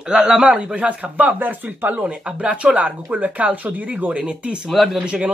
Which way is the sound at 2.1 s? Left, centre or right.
Right.